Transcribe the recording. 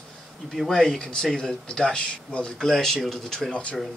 You'd be aware you can see the dash, well, the glare shield of the Twin Otter and